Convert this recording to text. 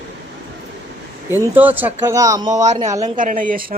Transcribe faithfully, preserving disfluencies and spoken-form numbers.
ఎంతో చక్కగా అమ్మవారిని అలంకరణ చేసిన.